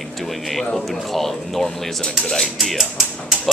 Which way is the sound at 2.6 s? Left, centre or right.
Centre.